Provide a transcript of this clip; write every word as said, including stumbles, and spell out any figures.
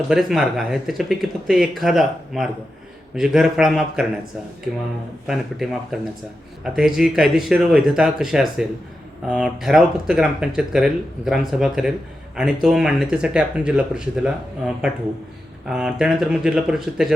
बरेच मार्ग आहेत, त्याच्यापैकी फक्त एखादा मार्ग म्हणजे घरफाळा माफ करण्याचा किंवा पाणीपट्टी माफ करण्याचा. आता ह्याची कायदेशीर वैधता कशी असेल, ठराव फक्त ग्रामपंचायत करेल, ग्रामसभा करेल आणि तो मान्यतेसाठी आपण जिल्हा परिषदेला पाठवू. त्यानंतर मग जिल्हा परिषद त्याच्या.